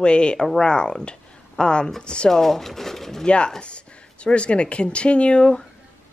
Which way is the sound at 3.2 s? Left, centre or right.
Left.